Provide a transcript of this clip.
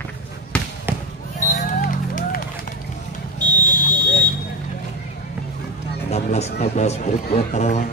16-14 berbuat Karawang.